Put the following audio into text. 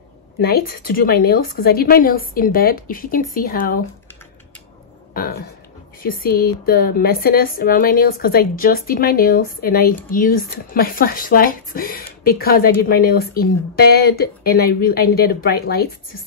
Night to do my nails because I did my nails in bed. If you can see how, if you see the messiness around my nails, because I just did my nails and I used my flashlight because I did my nails in bed and I needed a bright light to